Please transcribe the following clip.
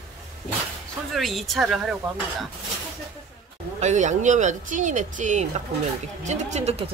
소주를 2차를 하려고 합니다. 아, 이거 양념이 아주 찐이네, 찐. 딱 보면 이게 찐득찐득해서.